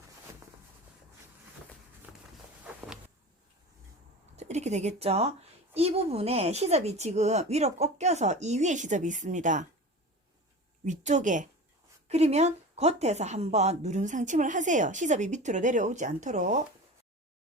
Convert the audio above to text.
이렇게 되겠죠? 이 부분에 시접이 지금 위로 꺾여서 이 위에 시접이 있습니다. 위쪽에. 그러면 겉에서 한번 누름상침을 하세요. 시접이 밑으로 내려오지 않도록.